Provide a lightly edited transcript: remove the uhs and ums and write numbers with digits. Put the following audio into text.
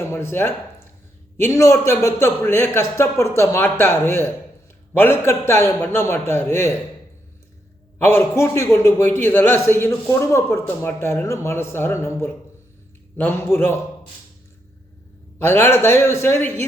மனுஷன் இன்னொருத்தன் பெத்த பிள்ளைய கஷ்டப்படுத்த மாட்டார், வலுக்கட்டாயம் பண்ண மாட்டார், அவர் கூட்டி கொண்டு போயிட்டு இதெல்லாம் செய்யணும் கொடுமைப்படுத்த மாட்டாருன்னு மனசார நம்புகிறோம். அதனால் தயவு செய்து.